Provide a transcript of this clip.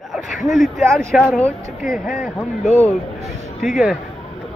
यार फाइनली तैयार श्यार हो चुके हैं हम लोग, ठीक है।